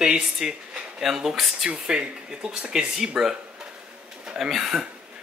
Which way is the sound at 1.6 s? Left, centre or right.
Centre.